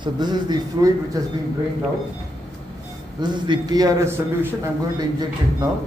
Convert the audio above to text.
So this is the fluid which has been drained out. This is the PRS solution. I'm going to inject it now.